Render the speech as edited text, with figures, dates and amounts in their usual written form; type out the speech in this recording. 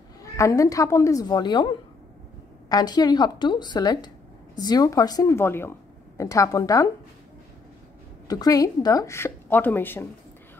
And then tap on this volume, and here you have to select 0% volume. Then tap on done to create the automation.